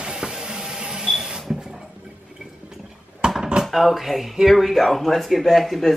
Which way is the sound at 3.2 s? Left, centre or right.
Right.